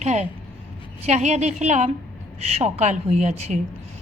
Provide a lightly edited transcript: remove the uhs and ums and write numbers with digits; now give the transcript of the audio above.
হ্যাঁ, চাহিয়া দেখিলাম সকাল হইয়াছে।